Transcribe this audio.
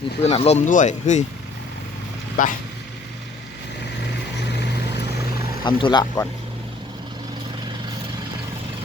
มีปืนอัดลมด้วย เฮ้ย ไป ทำธุระก่อน